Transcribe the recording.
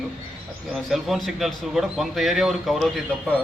Cell phone signals కూడా కొంత area వరకు కవర్ అవుతాయి తప్ప.